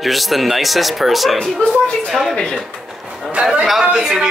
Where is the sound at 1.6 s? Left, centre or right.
Left.